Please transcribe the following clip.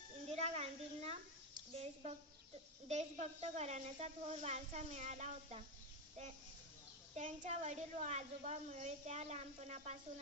इंदिरा गांधींना देशभक्त घराण्याचा थोर वारसा मिळाला होता. त्यांच्या वडील व आजोबामुळे त्या लहानपणापासून.